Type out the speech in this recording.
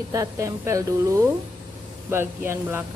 Kita tempel dulu bagian belakang.